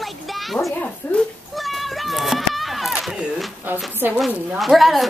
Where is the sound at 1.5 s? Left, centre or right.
Centre.